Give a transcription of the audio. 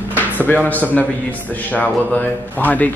To be honest, I've never used the shower though. Behind each